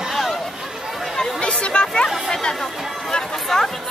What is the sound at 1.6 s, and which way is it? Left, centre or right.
Speech, left.